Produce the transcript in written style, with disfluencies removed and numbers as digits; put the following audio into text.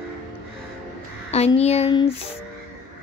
Onions.